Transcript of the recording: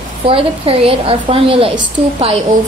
For the period, our formula is 2 pi over